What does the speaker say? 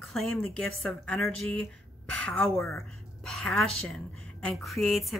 Claim the gifts of energy, power, passion, and creativity.